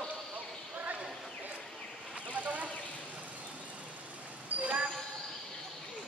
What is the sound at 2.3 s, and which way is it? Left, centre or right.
Vehicle, right.